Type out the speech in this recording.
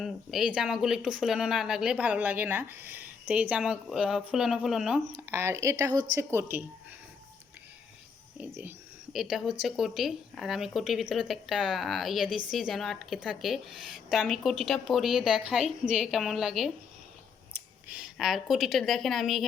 এই জামাগুলো একটু ফুলানো না লাগলে ভালো লাগে না, তো এই জামা ফুলানো ফুলানো। আর এটা হচ্ছে কোটি, এই যে এটা হচ্ছে কোটি। আর আমি কোটির ভিতরে তো একটা ইয়ে দিচ্ছি যেন আটকে থাকে। তো আমি কোটিটা পরিয়ে দেখাই যে কেমন লাগে। আর কোটিটা দেখেন আমি।